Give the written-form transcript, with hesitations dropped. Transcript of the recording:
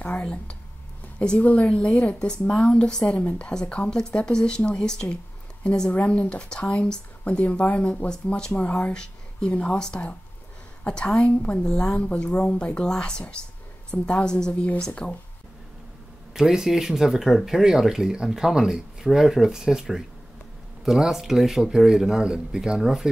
Ireland. As you will learn later, this mound of sediment has a complex depositional history and is a remnant of times when the environment was much more harsh, even hostile. A time when the land was roamed by glaciers some thousands of years ago. Glaciations have occurred periodically and commonly throughout Earth's history. The last glacial period in Ireland began roughly